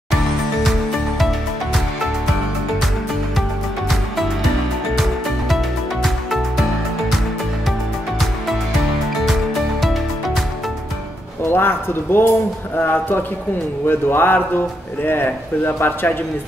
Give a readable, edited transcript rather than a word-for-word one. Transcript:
Olá, tudo bom? Estou aqui com o Eduardo, ele é cuida da parte administrativa.